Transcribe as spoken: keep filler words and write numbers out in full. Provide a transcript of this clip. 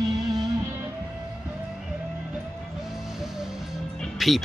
People.